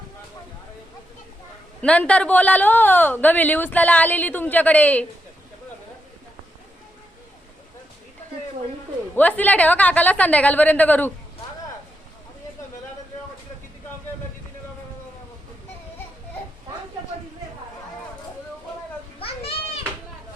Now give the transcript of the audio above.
नंतर बोलालो, गमेली उचलायला आलेली तुमच्याकडे. वस्तीला ठेवा काकाला, संध्याकाळपर्यंत करू.